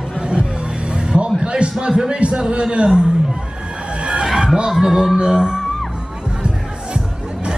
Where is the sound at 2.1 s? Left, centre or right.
Right.